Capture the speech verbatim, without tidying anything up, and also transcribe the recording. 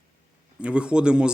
Виходимо.